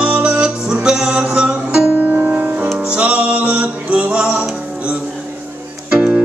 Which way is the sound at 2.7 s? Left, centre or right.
Centre.